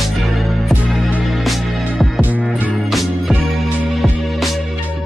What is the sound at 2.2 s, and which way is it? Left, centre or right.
Music, right.